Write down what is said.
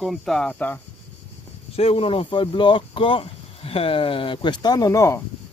Scontata. Se uno non fa il blocco, quest'anno no.